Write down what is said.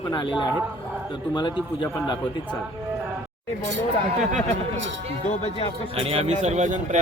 पण आलेले आहेत, तर तुम्हाला ती पूजा पण दाखवते, चला. आणि आम्ही सर्वजण.